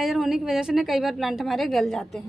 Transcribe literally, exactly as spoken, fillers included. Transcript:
होने की वजह से ना कई बार प्लांट हमारे गल जाते हैं।